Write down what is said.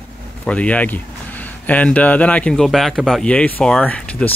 for the Yagi. And then I can go back about yay far to this